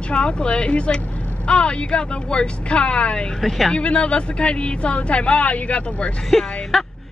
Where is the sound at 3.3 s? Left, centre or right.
Centre.